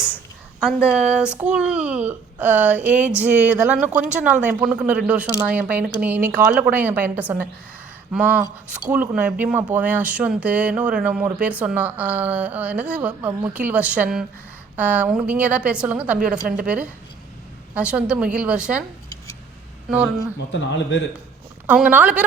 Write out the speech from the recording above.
அந்த school age இதெல்லாம் இன்னும் கொஞ்ச நாள் தான். என் பொண்ணுக்கு இன்னும் 2 வருஷம் தான். என் பையனுக்கு இன்னைக்கு காலைல கூட என் பையன்கிட்ட சொன்னேன், அம்மா ஸ்கூலுக்கு நான் எப்படிம்மா போவேன்? அஸ்வந்த், இன்னும் ஒரு 2 3 பேர் சொன்னான். என்னது, முகில் வர்ஷன். நீங்கள் ஏதாவது பேர் சொல்லுங்கள். தம்பியோட ஃப்ரெண்டு பேர் அஸ்வந்த், முகில் வர்ஷன், இன்னொரு மொத்தம் 4 பேர். அவங்க 4 பேர்.